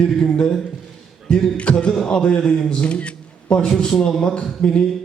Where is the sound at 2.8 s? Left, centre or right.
Left.